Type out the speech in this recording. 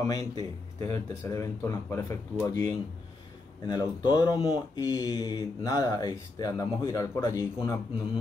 Este es el tercer evento en el cual efectúo allí en el autódromo y nada, andamos viral por allí con